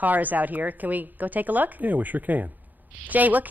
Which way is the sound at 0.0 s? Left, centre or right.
Right.